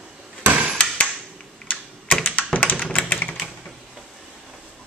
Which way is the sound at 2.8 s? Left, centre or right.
Left.